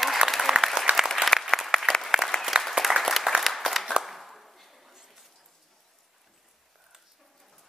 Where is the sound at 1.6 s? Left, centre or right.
Centre.